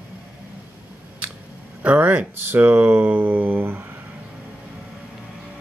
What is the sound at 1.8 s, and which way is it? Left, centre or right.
Speech, right.